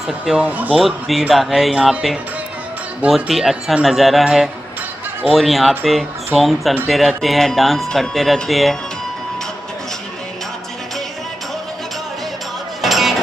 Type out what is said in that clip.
सकते हो बहुत भीड़ है यहाँ पे, बहुत ही अच्छा नज़ारा है और यहाँ पे सॉन्ग चलते रहते हैं, डांस करते रहते हैं।